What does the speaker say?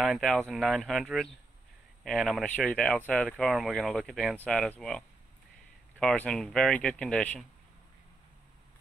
9,900, and I'm going to show you the outside of the car, and we're going to look at the inside as well. The car's in very good condition.